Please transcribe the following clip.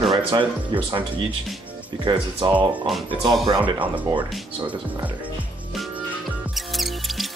The right side, you assign to each because it's all grounded on the board, so it doesn't matter.